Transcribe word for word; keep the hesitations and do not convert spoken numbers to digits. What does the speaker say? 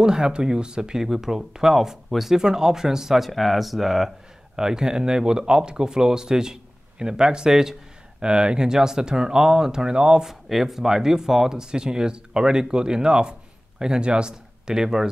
Don't have to use the P D Q Pro twelve with different options such as the uh, you can enable the optical flow stitch in the backstage. Uh, you can just turn on, turn it off. If by default stitching is already good enough, you can just deliver.